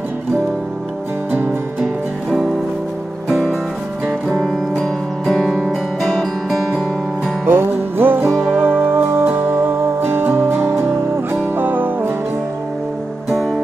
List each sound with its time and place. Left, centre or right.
4.3 s music: centre
7.4 s music: right
10.9 s music: right
13.3 s music: centre